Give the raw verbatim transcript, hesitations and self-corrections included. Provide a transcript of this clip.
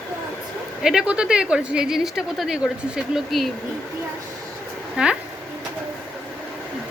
এটা কোথা থেকে করেছিস? এই জিনিসটা কোথা দিয়ে করেছিস? এগুলো কি? ইতিহাস। হ্যাঁ।